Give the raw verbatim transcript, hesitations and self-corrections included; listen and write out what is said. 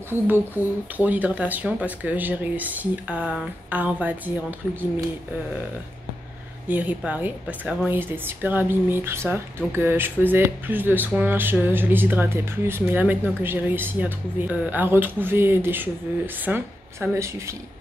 Beaucoup, beaucoup trop d'hydratation parce que j'ai réussi à, à, on va dire, entre guillemets, euh, les réparer parce qu'avant ils étaient super abîmés, tout ça. Donc euh, je faisais plus de soins, je, je les hydratais plus. Mais là maintenant que j'ai réussi à trouver, euh, à retrouver des cheveux sains, ça me suffit.